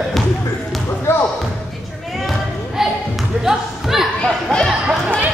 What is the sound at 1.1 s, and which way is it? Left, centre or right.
Basketball bounce, left.